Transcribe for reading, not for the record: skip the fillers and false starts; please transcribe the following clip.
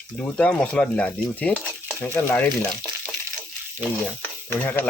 দুটা মছলা দিলা, দি উঠি সেনেকৈ লাৰি দিলা। এইয়া বঢ়িয়াকৈ।